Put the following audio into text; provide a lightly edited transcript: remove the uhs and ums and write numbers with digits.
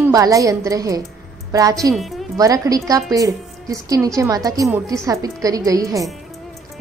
बाला यंत्र है। प्राचीन वरखड़ी का पेड़ जिसके नीचे माता की मूर्ति स्थापित करी गई है।